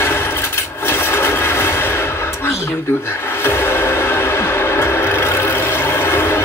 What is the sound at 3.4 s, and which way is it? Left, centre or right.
Music, left.